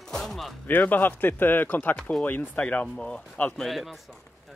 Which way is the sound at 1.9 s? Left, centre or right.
Centre.